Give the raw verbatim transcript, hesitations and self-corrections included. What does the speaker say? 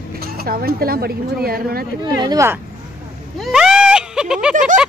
செவன்த்லாம் படிக்கும்போது ஏறணும்னா மெதுவா.